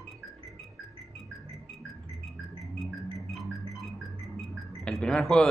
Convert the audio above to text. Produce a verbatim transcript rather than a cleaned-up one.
El primer juego.